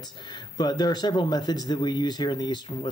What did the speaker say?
But there are several methods that we use here in the Eastern